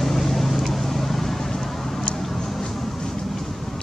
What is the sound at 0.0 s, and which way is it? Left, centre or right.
Vehicle, centre.